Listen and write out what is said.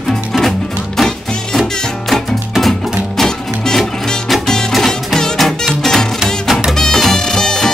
(no speech)